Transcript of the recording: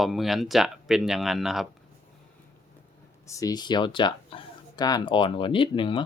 เหมือนจะเป็นอย่างนั้นนะครับ สีเขียวจะ ก้านอ่อนกว่านิดนึงมั้ง